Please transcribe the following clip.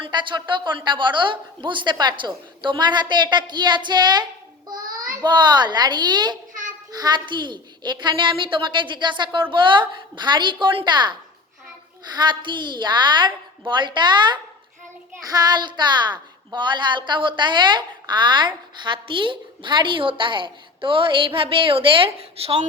কোনটা ছোট কোনটা বড় বুঝতে পারছো। তোমার হাতে এটা কি আছে? বল। আর হাতি। এখানে আমি তোমাকে জিজ্ঞাসা করব, ভারী কোনটা? হাতি। আর বলটা হালকা। বল হালকা होता है আর হাতি ভারী होता है। তো এইভাবে ওদের।